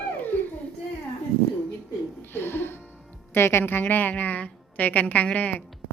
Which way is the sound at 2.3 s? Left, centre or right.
Left.